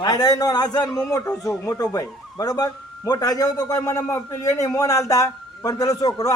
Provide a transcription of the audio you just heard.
આ નો હસન, હું મોટો છું, મોટો ભાઈ, બરોબર? મોટા જેવું તો કોઈ મને પેલું એ નહીં મોન હાલતા, પણ પેલો છોકરો.